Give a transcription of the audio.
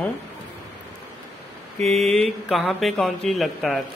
कि कहाँ पे कौन चीज़ लगता है।